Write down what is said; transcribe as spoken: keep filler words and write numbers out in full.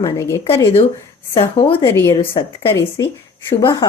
ಮನೆಗೆ ಕರೆದು ಸಹೋದರಿಯರು ಸತ್ಕರಿಸಿ ಶುಭ.